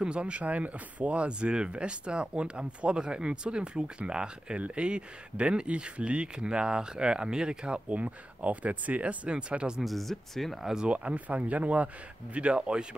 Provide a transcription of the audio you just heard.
Im Sonnenschein vor Silvester und am Vorbereiten zu dem Flug nach LA, denn ich fliege nach Amerika, um auf der CES in 2017, also Anfang Januar, wieder euch über